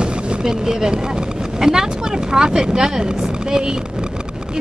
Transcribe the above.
been given. And that's what a prophet does. They